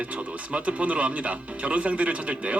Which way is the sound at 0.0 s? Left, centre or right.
Right.